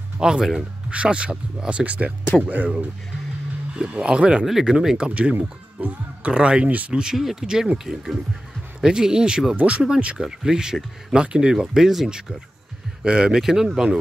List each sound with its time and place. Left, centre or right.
0.2 s speech: centre
0.8 s speech: right
3.9 s speech: right
4.5 s speech: centre
7.2 s speech: centre
9.6 s speech: right
10.2 s speech: centre
13.0 s speech: right
13.4 s speech: centre